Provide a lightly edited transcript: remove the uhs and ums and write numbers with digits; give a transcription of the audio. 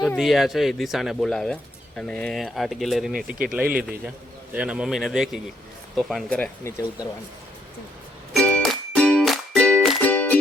તો દિયા છે એ દિશાને બોલાવે અને આર્ટ ગેલેરીની ટિકિટ લઈ લીધી છે. તો એના મમ્મીને દેખી ગઈ, તોફાન કરે નીચે ઉતરવાનું.